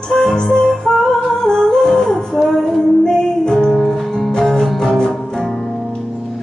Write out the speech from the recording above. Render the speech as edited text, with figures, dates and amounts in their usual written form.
Sometimes they're all I'll ever need.